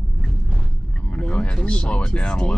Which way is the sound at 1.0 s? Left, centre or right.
Left.